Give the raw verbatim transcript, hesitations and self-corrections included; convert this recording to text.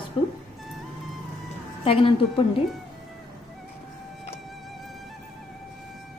పసుపు, తగినంత ఉప్పు అండి.